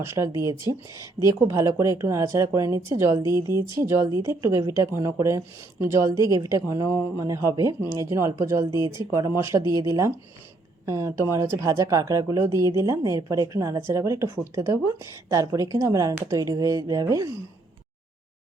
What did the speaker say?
মশলা দিয়েছি, দিয়ে খুব ভালো করে একটু নাড়াচাড়া করে নিচ্ছি। জল দিয়ে দিয়েছি, জল দিয়ে একটু গ্রেভিটা ঘন করে, জল দিয়ে গ্রেভিটা ঘন মানে হবে, এই জন্য অল্প জল দিয়েছি। গরম মশলা দিয়ে দিলাম, তোমার হচ্ছে ভাজা কাঁকড়াগুলোও দিয়ে দিলাম। এরপরে একটু নাড়াচাড়া করে একটু ফুটতে দেবো, তারপরে কিন্তু আমার রান্নাটা তৈরি হয়ে যাবে।